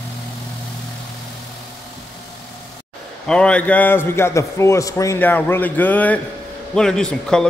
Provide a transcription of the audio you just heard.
All right, guys, we got the floor screened down really good. We're gonna do some color